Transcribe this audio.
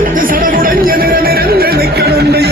സടകുടഞ്ഞ നിരനിരന്ന് നിൽക്കണുണ്ട്.